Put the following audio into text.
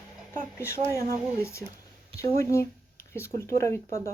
Так, пішла я на вулицю. Сьогодні фізкультура відпадає.